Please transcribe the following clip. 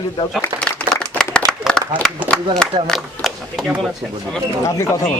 আপনি কথা বলেন।